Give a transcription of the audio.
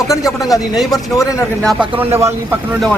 ఒక్కరిని చెప్పడం కాదు, ఈ నైబర్స్ ఎవరైనా అడగండి, నా పక్కన ఉండే వాళ్ళు, నీ పక్కన ఉండే వాళ్ళు.